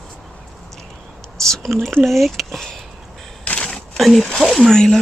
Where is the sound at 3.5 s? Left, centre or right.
Centre.